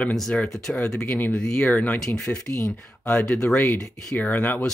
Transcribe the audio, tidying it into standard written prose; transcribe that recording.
Ottomans there at the beginning of the year in 1915 did the raid here, and that was